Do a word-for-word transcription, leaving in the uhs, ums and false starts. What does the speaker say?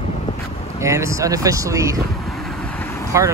And this is unofficially part of